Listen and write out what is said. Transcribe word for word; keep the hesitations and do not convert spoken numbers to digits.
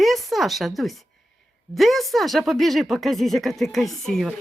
Де Саша, Дусь? Де Саша? Побіжи, покажись, яка ти красива.